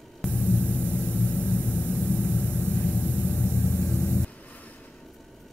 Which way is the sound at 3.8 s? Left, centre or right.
Centre.